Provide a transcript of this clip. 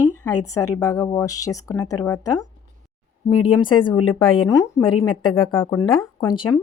5 సార్లు బాగా వాష్ చేసుకున్న తర్వాత మీడియం సైజ్ ఉల్లిపాయను మరీ మెత్తగా కాకుండా కొంచెం